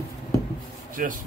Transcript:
Just